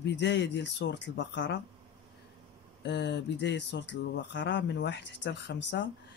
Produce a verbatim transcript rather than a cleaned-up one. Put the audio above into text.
بداية ديال سورة البقرة، آه، بداية سورة البقرة من واحد حتى لخمسة.